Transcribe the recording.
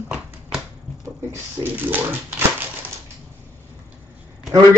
But like Savior. And we've